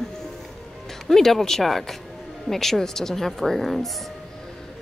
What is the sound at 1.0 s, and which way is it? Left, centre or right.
A woman's voice, centre.